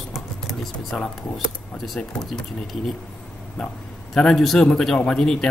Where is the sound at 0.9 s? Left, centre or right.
Centre.